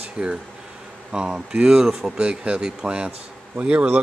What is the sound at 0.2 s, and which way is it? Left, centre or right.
Speech, right.